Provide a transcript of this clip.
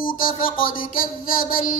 فقد كذب.